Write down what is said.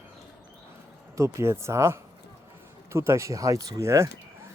Do pieca. Tutaj się hajcuje.